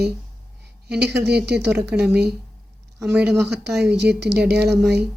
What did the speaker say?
എന്റെ ഹൃദയത്തെ തുറക്കണമേ. അമ്മയുടെ മഹത്തായ വിജയത്തിന്റെ അടയാളമായി.